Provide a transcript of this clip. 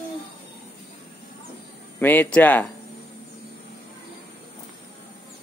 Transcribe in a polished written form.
Meja.